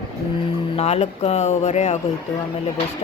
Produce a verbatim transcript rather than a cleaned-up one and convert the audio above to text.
ನಾಲ್ಕೂವರೆ ಆಗೋಯಿತು. ಆಮೇಲೆ ಬಸ್.